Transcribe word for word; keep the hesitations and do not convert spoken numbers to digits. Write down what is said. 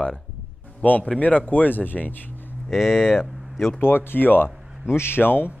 Bom, primeira coisa, gente, é, eu tô aqui, ó, no chão.